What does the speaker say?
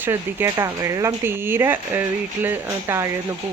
ശ്രദ്ധിക്കേട്ടാ, വെള്ളം തീരെ വീട്ടിൽ താഴെയൊന്നും.